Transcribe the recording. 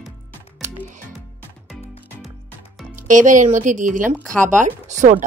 এবার এর মধ্যে দিয়ে দিলাম খাবার সোডা।